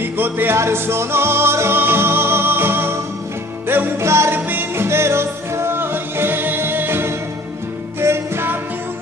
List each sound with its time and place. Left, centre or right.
0.0 s music: right